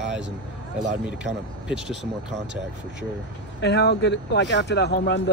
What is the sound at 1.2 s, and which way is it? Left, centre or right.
Speech, centre.